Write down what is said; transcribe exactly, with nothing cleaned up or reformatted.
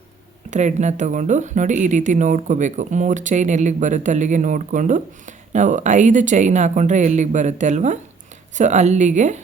ಥ್ರೆಡ್ನ ತಗೊಂಡು ನೋಡಿ, ಈ ರೀತಿ ನೋಡ್ಕೋಬೇಕು. ಮೂರು ಚೈನ್ ಎಲ್ಲಿಗೆ ಬರುತ್ತೆ ಅಲ್ಲಿಗೆ ನೋಡಿಕೊಂಡು, ನಾವು ಐದು ಚೈನ್ ಹಾಕೊಂಡ್ರೆ ಎಲ್ಲಿಗೆ ಬರುತ್ತೆ ಅಲ್ವಾ? ಸೊ ಅಲ್ಲಿಗೆ.